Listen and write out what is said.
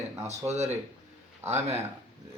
నా సోదరి ఆమె.